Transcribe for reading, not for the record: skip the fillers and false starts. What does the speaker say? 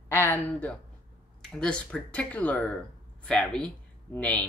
And this particular fairy named